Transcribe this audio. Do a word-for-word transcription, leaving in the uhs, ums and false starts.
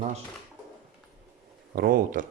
Наш роутер.